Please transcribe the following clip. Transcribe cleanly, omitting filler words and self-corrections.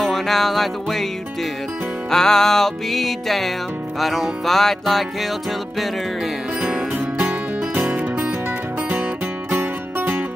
Going out like the way you did. I'll be damned if I don't fight like hell till the bitter end.